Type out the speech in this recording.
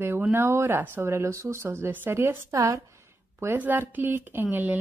De una hora sobre los usos de Xeristar, puedes dar clic en el